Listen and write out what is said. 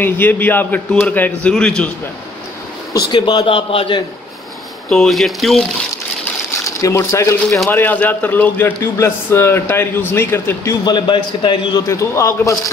ये भी आपके टूर का एक ज़रूरी जुज़ है। उसके बाद आप आ जाएँ तो ये ट्यूब के मोटरसाइकिल, क्योंकि हमारे यहाँ ज़्यादातर लोग जो है tubeless tyre use नहीं करते, ट्यूब वाले बाइक्स के टायर यूज़ होते हैं, तो आपके पास।